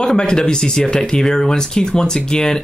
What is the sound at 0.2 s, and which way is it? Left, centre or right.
Speech, centre.